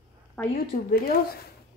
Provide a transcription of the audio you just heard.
My YouTube videos.